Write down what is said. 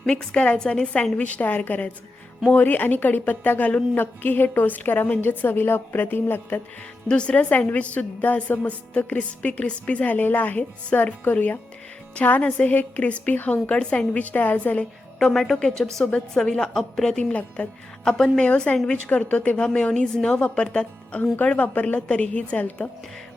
Mix करायचं आणि sandwich तयार करायचं. मोहरी आणि कढीपत्ता घालून नक्की हे टोस्ट करा, म्हणजे चवीला अप्रतिम लागतात. दुसरं सँडविचसुद्धा असं मस्त क्रिस्पी क्रिस्पी झालेलं आहे. सर्व करूया. छान असे हे क्रिस्पी हंकड सँडविच तयार झाले. टोमॅटो केचपसोबत चवीला अप्रतिम लागतात. आपण मेयो सँडविच करतो तेव्हा मेयोनीज न वापरता हंकड वापरलं तरीही चालतं.